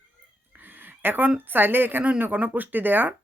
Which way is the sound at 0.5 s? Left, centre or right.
Right.